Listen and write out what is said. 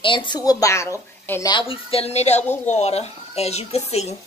Into a bottle, and now we filling it up with water, as you can see.